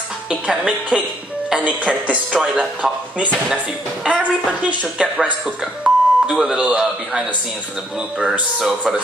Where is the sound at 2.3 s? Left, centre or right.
Centre.